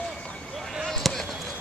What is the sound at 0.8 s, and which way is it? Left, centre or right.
Basketball bounce, centre.